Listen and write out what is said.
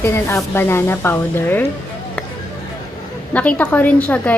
And Up Banana Powder. Nakita ko rin siya, guys.